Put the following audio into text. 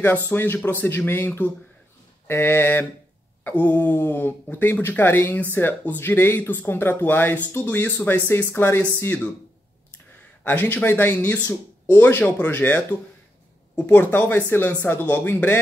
Obrigações de procedimento, o tempo de carência, os direitos contratuais, tudo isso vai ser esclarecido. A gente vai dar início hoje ao projeto, o portal vai ser lançado logo em breve.